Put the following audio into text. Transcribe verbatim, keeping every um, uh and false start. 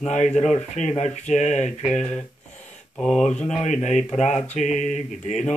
Najdroższy na świecie. Po znojnej pracy, gdy